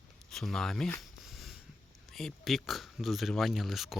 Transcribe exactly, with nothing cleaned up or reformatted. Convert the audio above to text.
Цунамі і пік дозрівання лиском.